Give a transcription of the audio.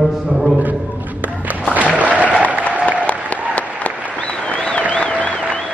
Sarroca.